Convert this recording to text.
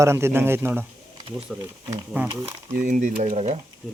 ಅಂತ ಇದ್ದಂಗೆ ಐತೆ ನೋಡು. ಮೂರು ಸರ್ ಇದು. ಇದು ಹಿಂದಿ ಇಲ್ಲ ಇದ್ರಾಗ.